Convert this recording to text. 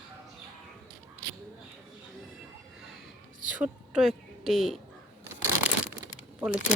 ছোট্ট একটি পলিথিন।